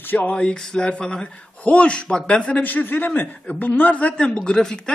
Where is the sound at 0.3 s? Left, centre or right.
Centre.